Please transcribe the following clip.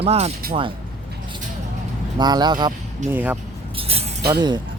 มาห่วย นานแล้วครับนี่ครับ ตอนนี้